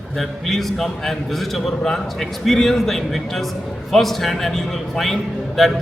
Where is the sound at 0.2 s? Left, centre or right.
Centre.